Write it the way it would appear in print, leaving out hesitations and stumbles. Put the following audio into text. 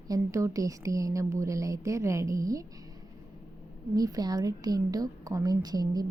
ఎంతో టేస్టీ అయిన బూరెలు అయితే రెడీ. మీ ఫేవరెట్ ఏంటో కామెంట్ చేయండి.